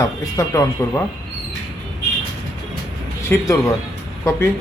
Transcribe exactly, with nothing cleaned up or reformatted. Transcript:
স্ন্যাপটা on করবা, shift ধরবা, copy.